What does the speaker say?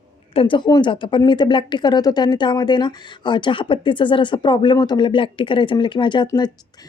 त्यांचं होऊन जातं. पण मी ते ब्लॅक टी करत होते आणि त्यामध्ये ना चहापत्तीचा जर असा प्रॉब्लेम होता, मला ब्लॅक टी करायचं म्हणजे की माझ्या हातनं.